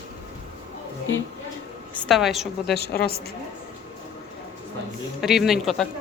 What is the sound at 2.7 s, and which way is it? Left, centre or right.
Speech, left.